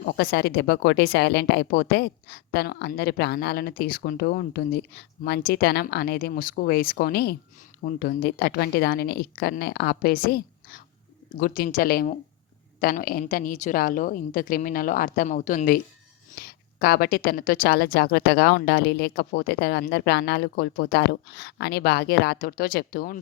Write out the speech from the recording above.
ఒకసారి దెబ్బ కొట్టి సైలెంట్ అయిపోతే తను అందరి ప్రాణాలను తీసుకుంటూ ఉంటుంది. మంచితనం అనేది ముసుగు వేసుకొని ఉంటుంది. అటువంటి దానిని ఇక్కడనే ఆపేసి గుర్తించలేము. తను ఎంత నీచురాలో, ఇంత క్రిమినలో అర్థమవుతుంది. కాబట్టి తనతో చాలా జాగ్రత్తగా ఉండాలి, లేకపోతే తను అందరి ప్రాణాలు కోల్పోతారు అని భాగ్య రాథోడ్తో చెప్తూ.